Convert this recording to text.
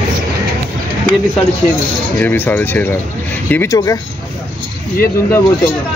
ये भी 6.5 में। ये भी 6.5 लाख। ये भी चौका है? ये दुंदा वो चौका।